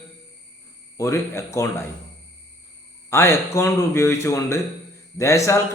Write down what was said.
ഒരു അക്കൗണ്ടായി. ആ അക്കൗണ്ട് ഉപയോഗിച്ചുകൊണ്ട് ദേശാൽ.